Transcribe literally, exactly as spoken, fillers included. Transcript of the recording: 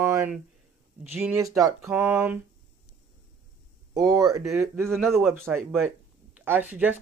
On genius dot com, or there's another website, but I suggest